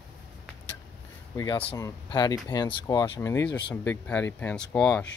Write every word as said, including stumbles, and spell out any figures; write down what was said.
We got some patty pan squash. I mean, these are some big patty pan squash.